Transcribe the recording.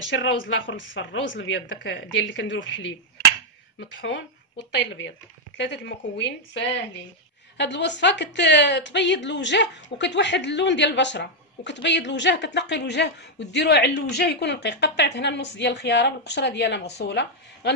ماشي الروز الآخر الأصفر، الروز الأبيض داك ديال اللي كنديرو في الحليب مطحون، والطين الأبيض. ثلاثة المكون ساهلين. هاد الوصفة كتبيض الوجه وكتوحد اللون ديال البشرة وكتبيض الوجه، كتنقي الوجه وديروها على الوجه يكون نقي. قطعت هنا النص ديال الخيارة بالقشره ديالها مغسوله.